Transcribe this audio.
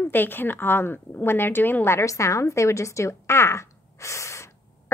They can, when they're doing letter sounds, they would just do a, f,